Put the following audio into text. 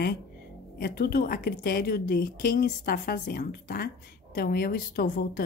É tudo a critério de quem está fazendo, tá? Então, eu estou voltando.